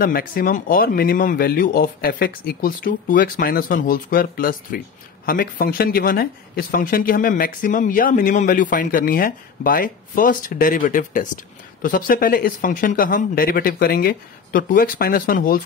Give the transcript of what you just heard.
The maximum और minimum value of fx equals to 2x minus 1 whole square plus 3। हम एक function given है, इस फंक्शन की हमें मैक्सिमम या minimum value find करनी है by first derivative test. तो सबसे पहले इस फंक्शन का हम डेरिवेटिव करेंगे, तो 2x minus 1 whole